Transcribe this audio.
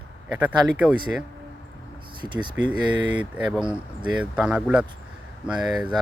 একটা তালিকা হইছে সিটিএসপি এবং যে থানাগুলা।